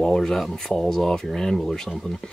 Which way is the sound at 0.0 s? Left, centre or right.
Centre.